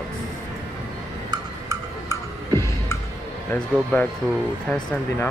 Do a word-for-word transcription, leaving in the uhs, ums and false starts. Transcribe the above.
Let's go back to test and dynamic.